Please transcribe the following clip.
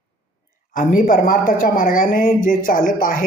आम्ही परमार्थाच्या मार्गाने जे चालत आहे.